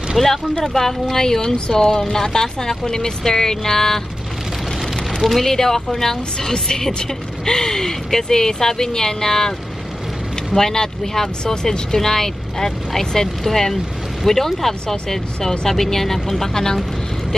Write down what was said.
Wala akong trabaho ngayon, so naatasan ako ni Mr. na bumili daw ako ng sausage. Kasi sabi niya na, why not we have sausage tonight? At I said to him, we don't have sausage. So sabi niya na punta ka ng